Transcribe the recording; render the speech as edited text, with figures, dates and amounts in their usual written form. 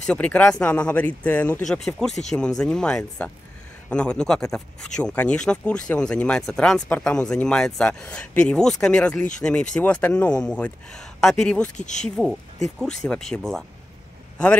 Все прекрасно. Она говорит: «Ну ты же вообще в курсе, чем он занимается?» Она говорит: «Ну как это в чем? Конечно, в курсе. Он занимается транспортом, он занимается перевозками различными и всего остального». Говорит: «А перевозки чего? Ты в курсе вообще была?» Говорит,